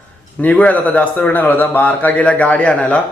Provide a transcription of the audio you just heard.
निघूयात आता, जास्त वेळ नाही घालवता. बारका गेला गाडी आणायला.